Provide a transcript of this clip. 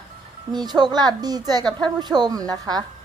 มีโชคลาภดีใจกับท่านผู้ชมนะคะ